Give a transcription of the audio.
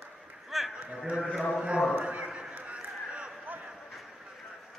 Победу одержал Коров.